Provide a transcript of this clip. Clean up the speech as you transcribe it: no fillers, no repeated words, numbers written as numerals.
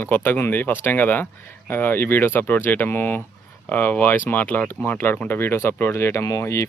కొత్తగా ఉంది, first time కదా ఈ వీడియోస్ అప్లోడ్ చేయటము, వాయిస్ మాట్లాడుకుంటా వీడియోస్ అప్లోడ్ చేయటము. ఈ.